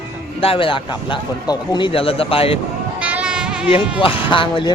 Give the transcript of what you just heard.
ได้เวลากลับละฝนตกพรุ่งนี้เดี๋ยวเราจะไป เลี้ยงกวางไปเลี้ยง